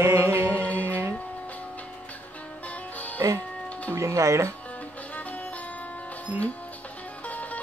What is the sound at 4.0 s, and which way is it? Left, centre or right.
Speech, right.